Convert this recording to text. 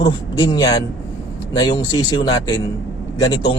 Proof din yan na yung sisiw natin ganitong.